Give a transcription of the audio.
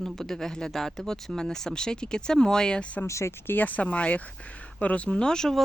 Буде виглядати. От у мене самшитики, це моє самшитики, я сама їх розмножувала.